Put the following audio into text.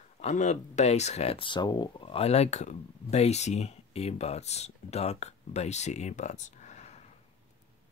I'm a bass head, so I like bassy earbuds, dark bassy earbuds.